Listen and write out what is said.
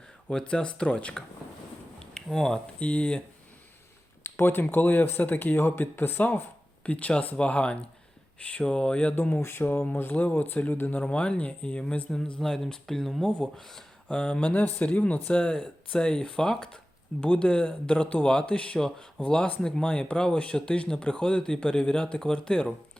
Оця строчка. От, і потім, коли я все-таки його підписав під час вагань, що я думав, що, можливо, це люди нормальні і ми з ним знайдемо спільну мову, мене все рівно цей факт буде дратувати, що власник має право щотижня приходити і перевіряти квартиру.